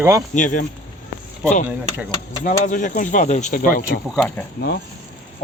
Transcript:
Nie wiem. Poznaj dlaczego. Znalazłeś jakąś wadę już tego Chodź ci auta. pokażę. No.